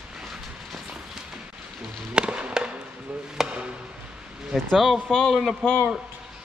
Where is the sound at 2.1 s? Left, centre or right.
Right.